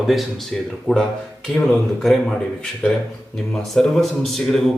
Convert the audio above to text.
ಯಾವುದೇ ಸಮಸ್ಯೆ ಇದ್ರೂ ಕೂಡ ಕೇವಲ ಒಂದು ಕರೆ ಮಾಡಿ ವೀಕ್ಷಕರೇ, ನಿಮ್ಮ ಸರ್ವ ಸಮಸ್ಯೆಗಳಿಗೂ.